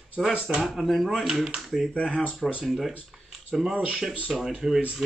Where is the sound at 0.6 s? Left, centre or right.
Centre.